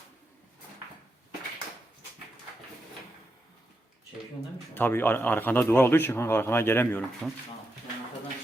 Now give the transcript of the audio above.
Çekiyorsun değil mi şu an? Tabii arkanda duvar olduğu için kanka arkana gelemiyorum şu an. Tamam. Ben arkadan.